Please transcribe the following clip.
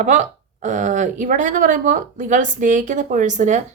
അപ്പോൾ ഇവിടെ എന്ന് പറയുമ്പോൾ നിങ്ങൾ സ്നേഹിക്കുന്ന പേഴ്സണ്.